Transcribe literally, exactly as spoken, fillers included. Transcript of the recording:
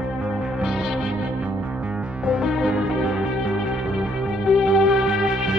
(no speech)